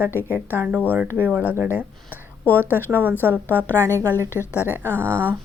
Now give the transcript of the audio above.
Ticket ತಗೊಂಡು ಹೊರಟ್ವಿ ಒಳಗಡೆ. ಹೋದ ತಕ್ಷಣ ಒಂದು ಸ್ವಲ್ಪ ಪ್ರಾಣಿಗಳಿಟ್ಟಿರ್ತಾರೆ.